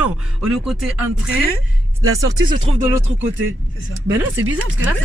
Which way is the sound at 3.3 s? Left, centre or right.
Right.